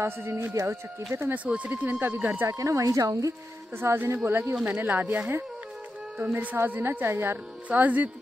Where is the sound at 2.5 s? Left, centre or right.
Right.